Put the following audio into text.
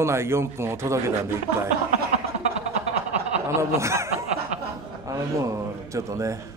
ない4分を届けたんで、一回。あの分ちょっとね。